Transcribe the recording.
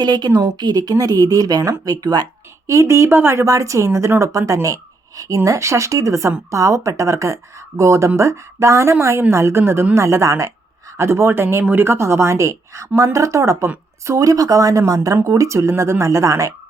ലേക്ക് നോക്കിയിരിക്കുന്ന രീതിയിൽ വേണം വെക്കുവാൻ. ഈ ദീപ വഴിപാട് ചെയ്യുന്നതിനോടൊപ്പം തന്നെ ഇന്ന് ഷഷ്ഠി ദിവസം പാവപ്പെട്ടവർക്ക് ഗോതമ്പ് ദാനമായും നൽകുന്നതും നല്ലതാണ്. അതുപോലെ തന്നെ മുരുക ഭഗവാന്റെ മന്ത്രത്തോടൊപ്പം സൂര്യഭഗവാന്റെ മന്ത്രം കൂടി ചൊല്ലുന്നത് നല്ലതാണ്.